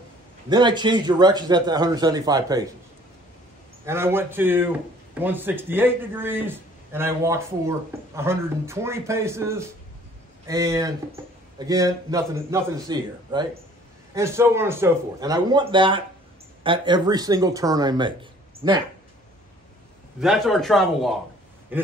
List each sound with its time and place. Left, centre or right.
0.5 s a man's voice: centre
3.8 s a man's voice: centre
20.2 s a man's voice: centre